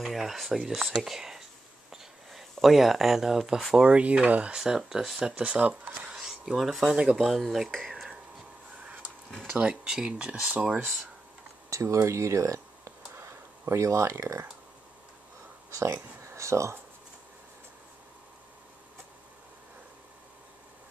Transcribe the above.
Yeah, so you just like, oh yeah, and before you set this up, you want to find like a button like to like change a source to where you do it, where you want your thing. So.